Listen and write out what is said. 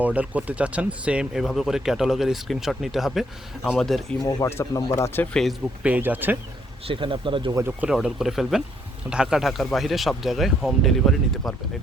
Order করতে চাচ্ছেন, same এভাবে করে ক্যাটালগের স্ক্রিনশট নিতে হবে। আমাদের imo WhatsApp number আছে, ফেসবুক পেজ আছে, সেখানে আপনারা যোগাযোগ করে অর্ডার করে ফেলবেন। ঢাকা, ঢাকার বাইরে সব জায়গায় হোম ডেলিভারি নিতে পারবেন।